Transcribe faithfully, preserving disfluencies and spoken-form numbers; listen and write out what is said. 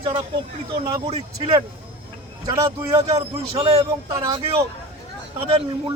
যারা প্রকৃত নাগরিক ছিলেন, যারা দুই হাজার দুই সালে এবং তার আগেও তাদের মূল্য।